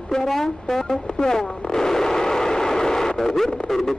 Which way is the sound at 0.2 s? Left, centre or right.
Centre.